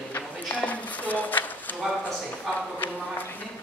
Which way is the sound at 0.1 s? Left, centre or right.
Left.